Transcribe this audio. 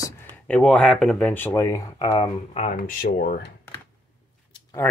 It will happen eventually, I'm sure. All right.